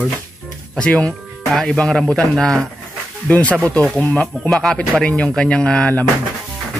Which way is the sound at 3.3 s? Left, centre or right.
Centre.